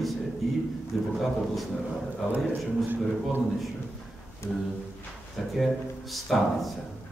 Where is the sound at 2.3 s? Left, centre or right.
Right.